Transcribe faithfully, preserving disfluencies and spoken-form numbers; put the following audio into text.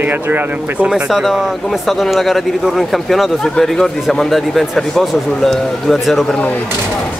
Che ha giocato in questa Come è, stagione. Stata, come è stato nella gara di ritorno in campionato, se ben ricordi siamo andati penso a riposo sul due a zero per noi.